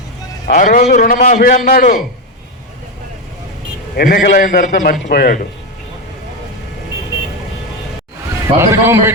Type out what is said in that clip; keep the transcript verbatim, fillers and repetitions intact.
ఆ రోజు రుణమాఫీ అన్నాడు, ఎన్నికలైన తర్వాత మర్చిపోయాడు. పథకం.